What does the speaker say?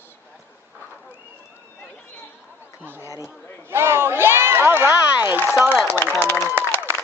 Come on, Maddie. Oh, yeah! All right. Saw that one coming.